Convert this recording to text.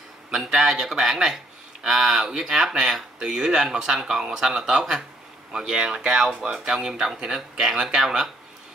Mình tra vào cái bảng này, huyết áp nè, từ dưới lên màu xanh, còn màu xanh là tốt ha, màu vàng là cao, và cao nghiêm trọng thì nó càng lên cao nữa.